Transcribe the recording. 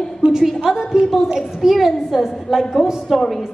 Who treat other people's experiences like ghost stories.